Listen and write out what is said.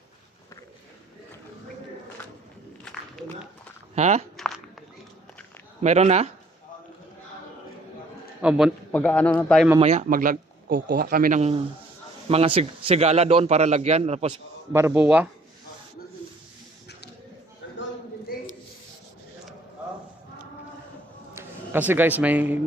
Ha? Mayroon na? O, mag-ano na tayo mamaya, kukuha kami ng mga sigala doon para lagyan, tapos barbuwa. Kasi guys, may